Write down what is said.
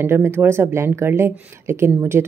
Blender में थोड़ा सा ब्लेंड कर लें, लेकिन मुझे तो।